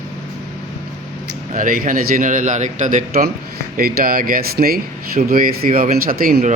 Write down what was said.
আর এইখানে জেনারেল আরেকটা 1.5 টন, এইটা গ্যাস নেই, শুধু এসি পাবেন, সাথে ইনডোর।